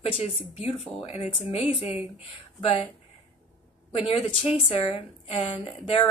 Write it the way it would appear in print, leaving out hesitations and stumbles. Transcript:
Which is beautiful and it's amazing. But when you're the chaser and they're